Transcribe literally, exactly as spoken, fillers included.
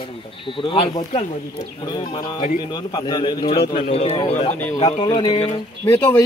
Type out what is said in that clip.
ఇప్పుడు వాళ్ళు బతుకు వాళ్ళు బతుకుతారు. ఇప్పుడు మనం దీని పద్నాలుగు వేలు గతంలోని మిగతా.